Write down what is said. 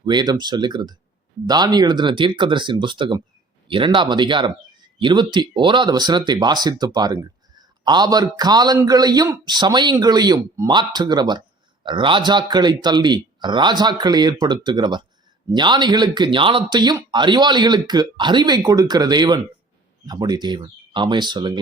வேதம் சொல்லுகிறது. தானியேல் எழுதின தீர்க்கதரிசியின் புஸ்தகம் 2ஆம் அதிகாரம் 21வது வசனத்தை வாசித்து பாருங்கள். அவர் காலங்களையும் சமயங்களையும் மாற்றுகிறவர், ராஜாக்களை தள்ளி ராஜாக்களை ஏற்படுத்துகிறவர், ஞானிகளுக்கு ஞானத்தையும் அறிவாளிகளுக்கு அறிவை கொடுக்கிற தேவன் நம்முடைய தேவன். ஆமே சொல்லுங்கள்.